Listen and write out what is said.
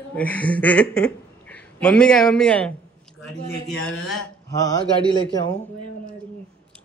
Mummy काय, mummy काय? गाड़ी लेके आना. हाँ, गाड़ी लेके आऊँ.